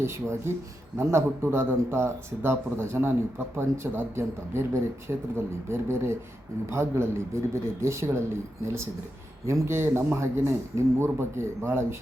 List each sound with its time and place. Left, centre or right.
0.0 s speech: right
9.6 s speech: right